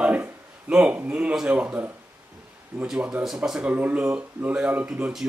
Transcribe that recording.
Non, mënu ma see wax dara, du ma ci wax dara, c'est parce que loolu la Yàlla tuddoon ci.